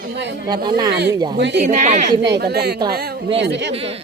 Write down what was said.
กันอานานี่อย่า บุญที่นา ไปที่แม่กันดังกล่าวแม่น